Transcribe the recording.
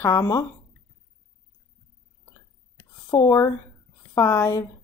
Comma, 4, 5,